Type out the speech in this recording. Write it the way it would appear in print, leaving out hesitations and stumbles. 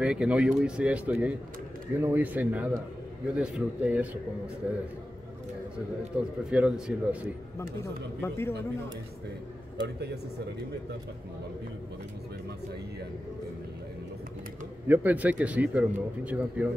Que no, yo hice esto, yo no hice nada. Yo disfruté eso con ustedes. Entonces prefiero decirlo así. Vampiro, Vampiro, Vampiro, ahorita ya se cerraría una etapa como vampiro y podemos ver más ahí en el ojo público. Yo pensé que sí, pero no, pinche vampiro.